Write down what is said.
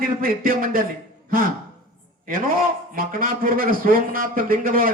ಇರ್ತದೆ ಇಟ್ಟೆ ಮಂದಿ ಅಲ್ಲಿ. ಏನೋ ಮಕಣಾಪುರದಾಗ ಸೋಮನಾಥ ಲಿಂಗದೊಳಗ.